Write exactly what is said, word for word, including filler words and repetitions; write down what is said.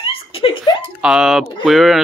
Uh, we're in a